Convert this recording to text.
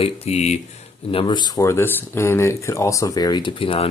The numbers for this, and it could also vary depending on